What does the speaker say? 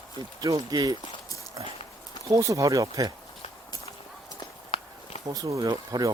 이쪽이 호수 바로 옆에, 호수 바로.